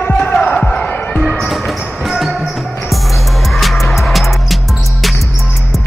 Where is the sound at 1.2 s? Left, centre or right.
Centre.